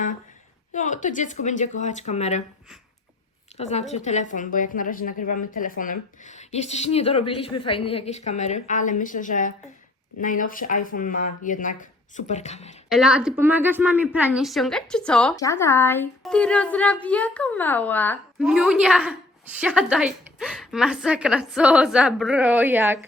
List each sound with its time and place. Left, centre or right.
0.7 s a woman's voice: centre
3.6 s a woman's voice: centre
12.9 s a woman's voice: centre